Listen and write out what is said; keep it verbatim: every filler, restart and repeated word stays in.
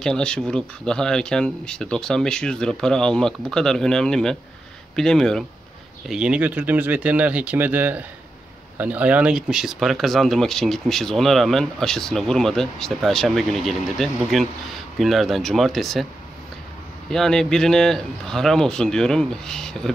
Aşı vurup daha erken işte doksan beş yüz lira para almak bu kadar önemli mi? Bilemiyorum. E, yeni götürdüğümüz veteriner hekime de hani ayağına gitmişiz, para kazandırmak için gitmişiz. Ona rağmen aşısını vurmadı. İşte perşembe günü gelin dedi. Bugün günlerden cumartesi. Yani birine haram olsun diyorum.